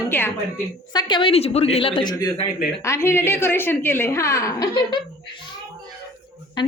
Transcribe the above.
सख्या बहिणीची पोरगी लताची. तिला सांगितलंय ना. आणि हिने डेकोरेशन केलंय. हा. आणि.